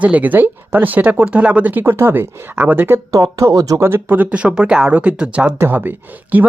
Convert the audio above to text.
লেগে যায়। তাহলে সেটা করতে হলে আমাদের কি করতে হবে? আমাদেরকে তথ্য ও যোগাযোগ প্রযুক্তি সম্পর্কে আরও কিন্তু জানতে হবে। কিভাবে।